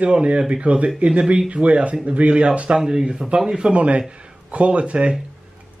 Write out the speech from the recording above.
They're on here because in the beach way, I think they're really outstanding, either for value for money, quality.